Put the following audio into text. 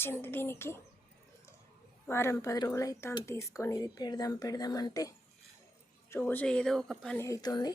వచ్చింది దీనికి. వారం 10 రోజులు అవుతుంది తీసుకొని. ఇది పెడదాం పెడదామంటే రోజు ఏదో ఒక పని అవుతుంది.